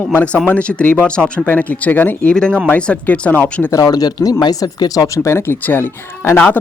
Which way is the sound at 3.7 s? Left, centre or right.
Left.